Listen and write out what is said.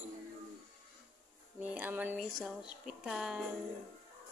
Ni aman mi sa hospital.